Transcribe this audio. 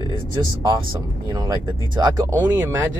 It's just awesome, you know, like the detail. I could only imagine.